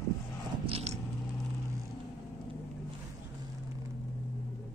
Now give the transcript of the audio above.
(no speech)